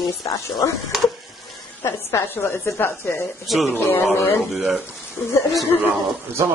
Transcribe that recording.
New spatula. That spatula is about to hit the can, man. Will do that. Some